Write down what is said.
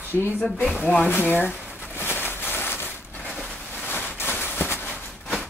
She's a big one here.